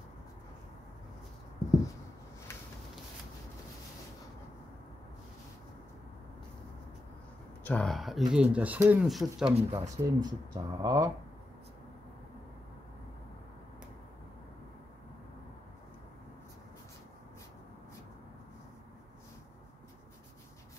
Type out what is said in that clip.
자, 이게 이제 셈 숫자입니다. 셈 숫자.